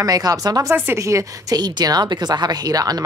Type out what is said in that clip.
Makeup. Sometimes I sit here to eat dinner because I have a heater under